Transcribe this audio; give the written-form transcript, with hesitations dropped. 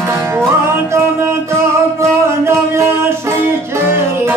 Quando me të bënë vjen shiqeri.